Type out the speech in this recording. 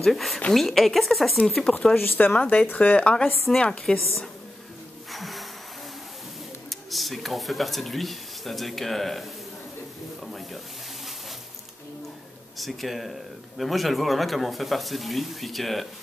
Dieu. Oui, et qu'est-ce que ça signifie pour toi justement d'être enraciné en Christ? C'est qu'on fait partie de lui, c'est-à-dire que. Oh my God. C'est que. Mais moi, je le vois vraiment comme on fait partie de lui, puis que.